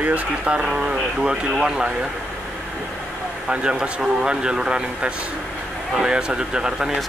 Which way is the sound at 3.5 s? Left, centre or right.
Centre.